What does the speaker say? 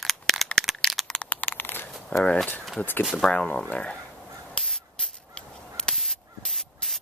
Alright, let's get the brown on there.